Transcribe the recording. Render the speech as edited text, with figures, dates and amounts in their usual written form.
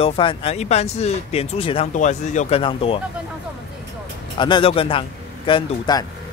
肉饭，一般是点猪血汤多还是肉羹汤多？肉羹汤是我们自己做的。啊，那肉羹汤跟卤蛋。